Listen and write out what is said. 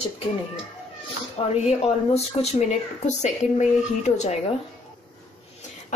चिपके नहीं। और ये ऑलमोस्ट कुछ मिनट कुछ सेकंड में ये हीट हो जाएगा।